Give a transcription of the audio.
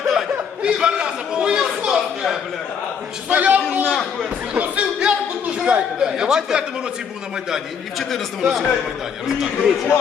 Два рази було. Хуєсос, блядь. Стояв нахуй, носив Беркуту жрать, блядь. Я в четвертому році був на Майдані і в 14-му році був на Майдані. Дивіться.